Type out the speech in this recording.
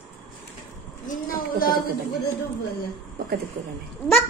ನಿನ್ನ ವ್ಲಾಗ್. ಬೊಕ್ಕ ತಿಕ್ಕು ಬನ್ನಿ.